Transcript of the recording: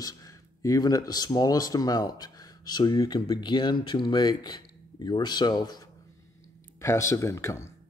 even at the smallest amount, so you can begin to make yourself passive income.